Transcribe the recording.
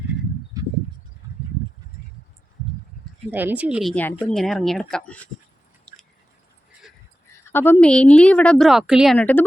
എന്തായാലും ചെളി, ഞാനിപ്പോൾ ഇങ്ങനെ ഇറങ്ങി കിടക്കാം. അപ്പം മെയിൻലി ഇവിടെ ബ്രോക്കലിയാണ് കേട്ടോ. ഇത്.